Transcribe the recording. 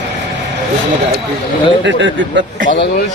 বাজার।